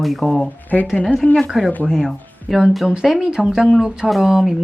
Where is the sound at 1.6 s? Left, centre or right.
Centre.